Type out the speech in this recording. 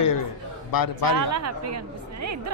భార్య చాలా హ్యాపీగా అనిపిస్తుంది. ఇద్దరు.